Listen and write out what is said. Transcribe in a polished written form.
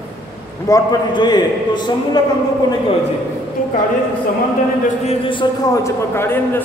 Board પરથી જોઈએ તો સમૂલક અંગો કોને કહેવાય છે? તો કાર્ય સમાનતાની દ્રષ્ટિએ જે સરખા હોય છે, પણ કાર્યની